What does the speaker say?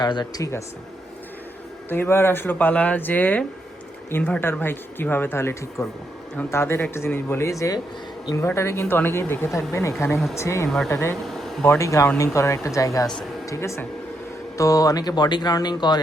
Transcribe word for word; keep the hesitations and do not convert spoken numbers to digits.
Charger ঠিক আছে। তো এবার আসলো পালা যে ইনভার্টার ভাই কীভাবে তাহলে ঠিক করব। এখন তাদের একটা জিনিস বলি যে ইনভার্টারে কিন্তু অনেকেই দেখে থাকবেন, এখানে হচ্ছে ইনভার্টারে বডি গ্রাউন্ডিং করার একটা জায়গা আছে, ঠিক আছে? তো অনেকে বডি গ্রাউন্ডিং করে।